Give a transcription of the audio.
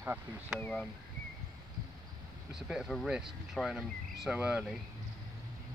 Happy, so it's a bit of a risk trying them so early.